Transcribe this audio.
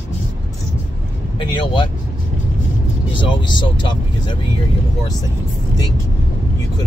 And you know what? It's always so tough because every year you have a horse that you think you could